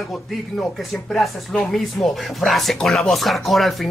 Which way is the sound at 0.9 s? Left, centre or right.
Centre.